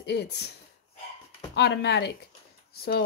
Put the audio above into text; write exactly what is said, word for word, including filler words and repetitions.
It's automatic. So.